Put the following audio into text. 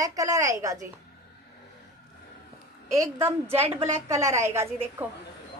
Black colour आएगा जी, एकदम Z black colour आएगा जी। देखो।